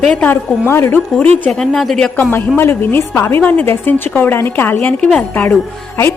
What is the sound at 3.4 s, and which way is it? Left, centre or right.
A woman's voice, left.